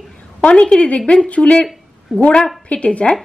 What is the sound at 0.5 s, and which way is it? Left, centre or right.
Speech, left.